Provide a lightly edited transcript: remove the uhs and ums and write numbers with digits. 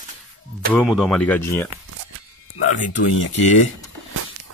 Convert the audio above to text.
Vamos dar uma ligadinha na ventoinha aqui.